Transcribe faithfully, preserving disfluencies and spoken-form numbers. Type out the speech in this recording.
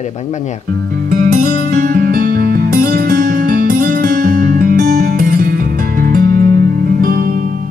Để bánh ban nhạc.